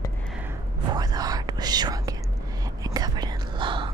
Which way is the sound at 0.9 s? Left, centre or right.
Centre.